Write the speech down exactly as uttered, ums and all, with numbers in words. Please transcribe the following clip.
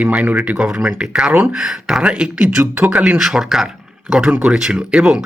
Minority গভর্নমেন্টে, কারণ তারা একটি যুদ্ধকালীন সরকার গঠন করেছিল এবং।